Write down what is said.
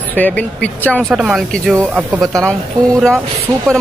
Soybean 95 माल की जो आपको बता रहा हूँ, पूरा सुपर।